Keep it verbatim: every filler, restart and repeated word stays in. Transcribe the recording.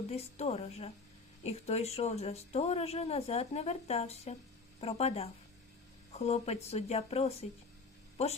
Сторожа, і хто йшов за сторожа, назад не вертався, пропадав. Хлопець суддя просить.